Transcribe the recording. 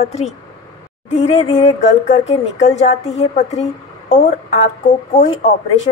पथरी धीरे धीरे गल करके निकल जाती है पथरी और आपको कोई ऑपरेशन।